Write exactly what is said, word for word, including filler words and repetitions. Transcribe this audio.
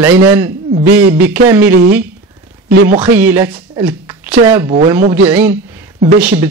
العنان بكامله لمخيلة الكتاب والمبدعين باش.